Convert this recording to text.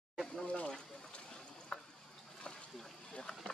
នោះឡើយ។